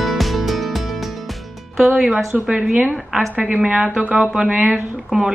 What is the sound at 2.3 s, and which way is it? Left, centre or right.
Speech, centre.